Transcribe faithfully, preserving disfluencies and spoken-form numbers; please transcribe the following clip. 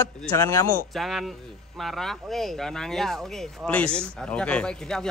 Jangan ngamuk. Jangan marah. Oke. Jangan nangis. Ya, oke. Please. Oke. Harusnya kalau kayak gini aku.